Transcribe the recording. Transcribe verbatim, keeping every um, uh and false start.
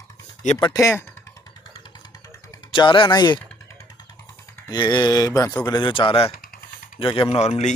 ये पट्ठे हैं, चारा है ना ये ये भैंसों के लिए जो चारा है, जो कि हम नॉर्मली।